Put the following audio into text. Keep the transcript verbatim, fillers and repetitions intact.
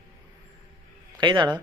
കൈതാടാ.